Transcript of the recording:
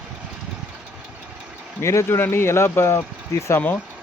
మీరే చూడండి ఎలా తీస్తామో.